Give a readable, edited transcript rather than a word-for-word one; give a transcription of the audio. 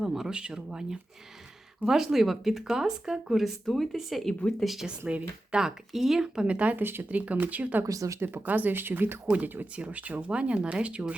Розчарування. Важлива підказка, користуйтеся і будьте щасливі. Так, і пам'ятайте, що трійка мечів також завжди показує, що відходять оці розчарування, нарешті вже.